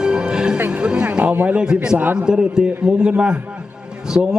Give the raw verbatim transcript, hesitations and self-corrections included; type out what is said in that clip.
แต่งชุดมาอย่างดี เอาหมายเลข สิบสาม จะได้เตะมุมขึ้นมา ส่ง